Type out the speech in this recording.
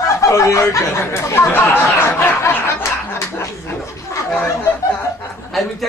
From the orchestra. I will tell.